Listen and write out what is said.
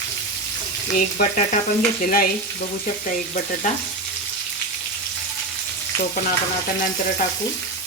एक बटाटा पण घेतलेला आहे, बघू शकता एक बटाटा, तो पण आपण आता नंतर टाकू.